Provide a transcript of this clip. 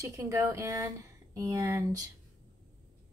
You can go in and